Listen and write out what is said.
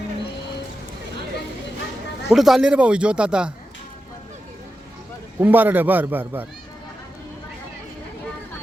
कुठं चालली रे भाऊ ही ज्योत आता? कुंभारड. बर बर बर.